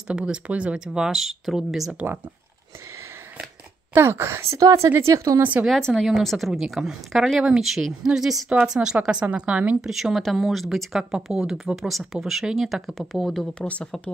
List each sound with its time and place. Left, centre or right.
0.1 s speech: centre
0.5 s a woman's voice: right
0.7 s speech: centre
3.9 s a woman's voice: right
5.4 s a woman's voice: right
5.7 s speech: centre
6.3 s speech: centre
9.2 s a woman's voice: right
9.8 s speech: centre
13.6 s speech: left